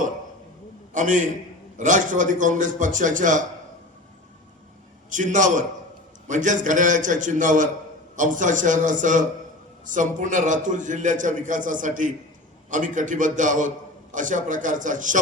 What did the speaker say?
आम्ही राष्ट्रवादी काँग्रेस पक्षाच्या चिन्हावर, म्हणजेच घड्याळाच्या चिन्हावर औसा शहरासह संपूर्ण लातूर जिल्ह्याच्या विकासासाठी आम्ही कटिबद्ध आहोत, अशा प्रकारचा शब्द.